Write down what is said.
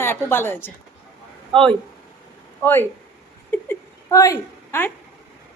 হ্যাঁ, খুব ভালো হয়েছে। ওই ওই ওই আয়।